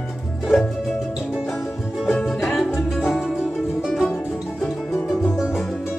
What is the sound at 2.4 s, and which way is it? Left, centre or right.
Music, centre.